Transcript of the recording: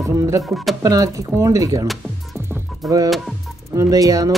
സുന്ദരക്കുട്ടപ്പനാക്കിക്കൊണ്ടിരിക്കുകയാണ്. അപ്പോൾ എന്താ ചെയ്യുക?